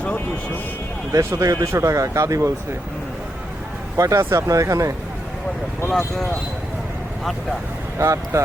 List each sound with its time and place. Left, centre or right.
1.2 s speech: right
3.9 s speech: right
7.9 s speech: right